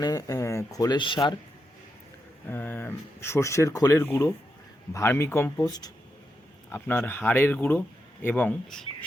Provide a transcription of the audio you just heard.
খোলের সার, সর্ষের খোলের গুঁড়ো, vermi compost, আপনার হাড়ের গুঁড়ো এবং।